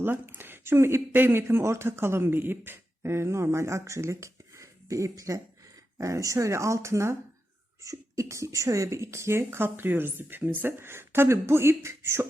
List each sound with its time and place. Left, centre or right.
0.0 s speech: right